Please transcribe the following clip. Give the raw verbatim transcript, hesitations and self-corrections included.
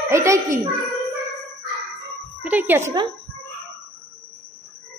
এইটাই কি? এটাই কি আছে গো?